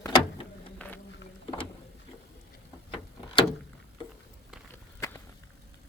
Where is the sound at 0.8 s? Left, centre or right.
Centre.